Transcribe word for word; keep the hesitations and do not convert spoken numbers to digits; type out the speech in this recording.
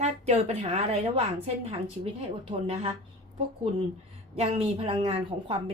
ถ้าเจอปัญหาอะไรระหว่างเส้นทางชีวิตให้อดทนนะคะ พวกคุณยังมีพลังงานของความเป็น